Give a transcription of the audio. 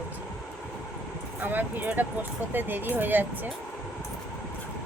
আমার ভিডিওটা পোস্ট করতে দেরি হয়ে যাচ্ছে।